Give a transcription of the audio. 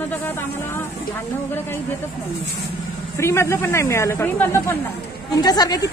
काळात आम्हाला धान्य वगैरे काही देतच नाही. फ्री मधलं पण नाही मिळालं का? फ्रीमधलं पण नाही. तुमच्यासारख्या किती?